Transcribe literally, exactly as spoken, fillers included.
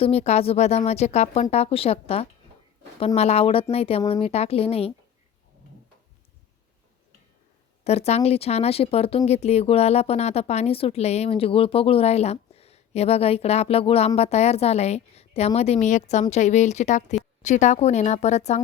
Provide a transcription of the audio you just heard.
तुम्ही काजू बदामाचे काप पण टाकू शकता, पण मला आवडत नाही त्यामुळे मी टाकले नाही. तर चांगली छान अशी परतून घेतली. गुळाला पण आता पाणी सुटलं आहे, म्हणजे गुळ पगळू राहिला. हे बघा, इकडं आपला गुळ आंबा तयार झाला आहे. त्यामध्ये मी एक चमचा वेलची टाकते. वेलची टाकून आहे ना परत चांगली.